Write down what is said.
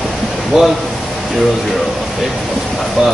1, 0, 0. Okay, multiply by.